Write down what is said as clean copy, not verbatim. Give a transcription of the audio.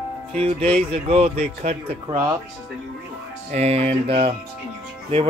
A few days ago they cut the crop and they were.